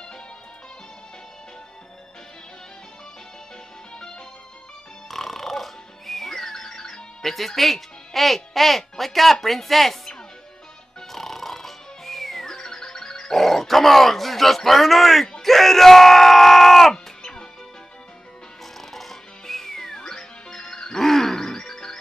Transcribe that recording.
Princess Peach! Hey, hey, wake up, Princess! Oh, come on, you just barely get up!